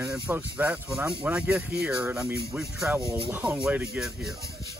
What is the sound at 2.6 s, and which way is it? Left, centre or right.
Speech, centre.